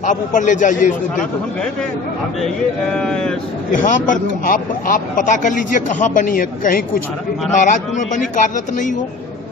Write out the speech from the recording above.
आप ऊपर ले जाइए इस मुद्दे को। हम गए थे, आप जाइए। यहाँ पर आप पता कर लीजिए कहाँ बनी है, कहीं कुछ महाराजपुर में बनी कार्यरत नहीं हो।